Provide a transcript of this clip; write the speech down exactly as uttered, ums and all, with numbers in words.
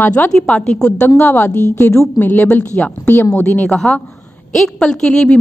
Samajwadi party को दंगावादी के रूप में लेबल किया। पीएम मोदी ने कहा, एक पल के लिए भी।